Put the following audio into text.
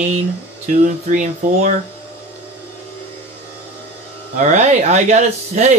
2 and 3 and 4. Alright, I gotta say,